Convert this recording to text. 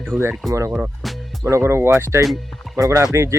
হবে আর কি। মনে করো ওয়াচ টাইম, মনে করো আপনি যে।